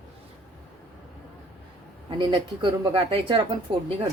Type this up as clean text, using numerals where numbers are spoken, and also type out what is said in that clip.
आणि नक्की करून बघा. आता याच्यावर आपण फोडणी घालू.